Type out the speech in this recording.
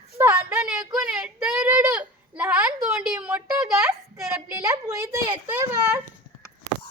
भांडण ऐकून येतंय रडू. लहान तोंडी मोठा घास, करपलेल्या पोळीचा येतोय वास.